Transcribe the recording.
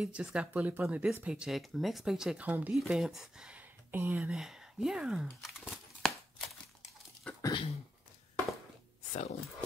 Just got fully funded this paycheck. Next paycheck, home defense. And yeah. So.